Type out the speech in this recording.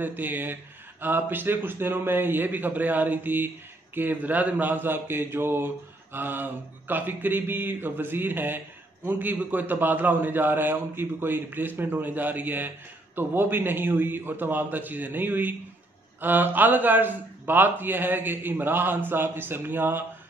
लेते हैं। पिछले कुछ दिनों में ये भी खबरें आ रही थी कि वज़ीर इमरान साहब के जो काफ़ी करीबी वज़ीर हैं उनकी भी कोई तबादला होने जा रहा है, उनकी भी कोई रिप्लेसमेंट होने जा रही है, तो वो भी नहीं हुई और तमाम तर चीज़ें नहीं हुई। अलगर्ज़ बात यह है कि इमरान खान साहब असम्बलियाँ।